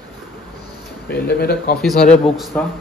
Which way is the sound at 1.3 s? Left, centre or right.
Left.